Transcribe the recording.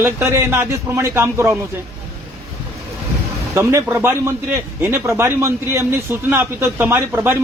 કલેક્ટરે એના આદેશ પ્રમાણે કામ કરવાનું છે. તમને પ્રભારી મંત્રીએ, એને પ્રભારી મંત્રીએ એમની સૂચના આપી તો તમારી પ્રભારી.